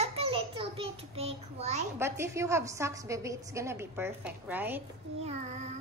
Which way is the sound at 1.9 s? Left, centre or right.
Centre.